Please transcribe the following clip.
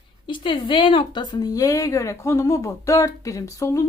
İşte Z noktasının Y'ye göre konumu bu. 4 birim solunda.